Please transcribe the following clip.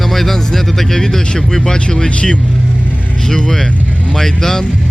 На Майдан зняти таке відео, щоб ви бачили, чим живе Майдан.